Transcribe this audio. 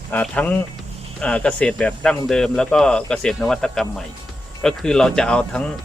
ทั้ง เกษตรแบบดั้งเดิม แล้วก็เกษตรนวัตกรรมใหม่ ก็คือเราจะเอาทั้ง